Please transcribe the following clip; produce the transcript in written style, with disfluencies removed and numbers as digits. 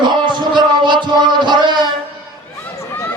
17 বছর ধরে।